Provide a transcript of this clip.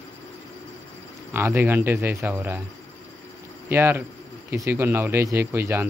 आधे घंटे से ऐसा हो रहा है यार। किसी को नॉलेज है, कोई जान।